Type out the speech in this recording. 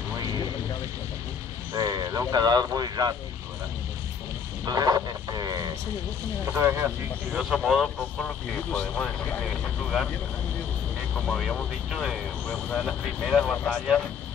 De un cadáver muy rápido, ¿verdad? Entonces, eso es así, grosso modo, un poco lo que podemos decir de este lugar, ¿verdad? Que, como habíamos dicho, fue una de las primeras batallas.